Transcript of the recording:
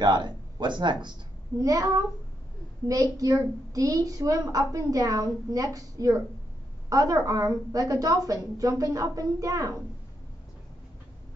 Got it. What's next? Now make your D swim up and down. Next, your other arm like a dolphin jumping up and down.